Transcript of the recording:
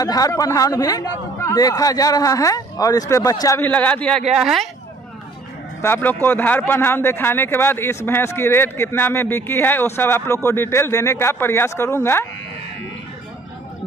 धार पन्हान भी देखा जा रहा है और इस पे बच्चा भी लगा दिया गया है। तो आप लोग को धार पन्हान दिखाने के बाद इस भैंस की रेट कितना में बिकी है वो सब आप लोग को डिटेल देने का प्रयास करूंगा।